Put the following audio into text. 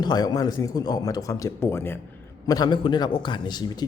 ถอยออกมาหรือสิ่งที่คุณออกมาจากความเจ็บปวดเนี่ยมันทำให้คุณได้รับโอกาสในชีวิตที่